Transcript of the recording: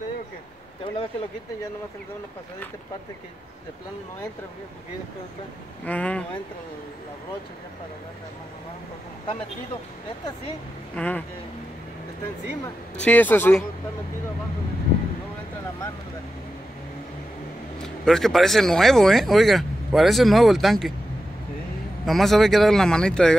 Te digo que ya una vez que lo quiten, ya nomás se le da una pasadita en parte que de plano no entra, porque después acá no entra la brocha ya para darle más abajo, porque como está metido, este sí, está encima. Sí, este sí. Está metido abajo, no entra la mano. Pero es que parece nuevo, ¿eh? Oiga, parece nuevo el tanque. Sí. Nomás sabe que dar la manita de